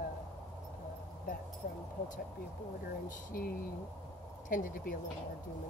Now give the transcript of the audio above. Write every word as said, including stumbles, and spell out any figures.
uh, vet from Pilchuck be a boarder, and she tended to be a little more doom.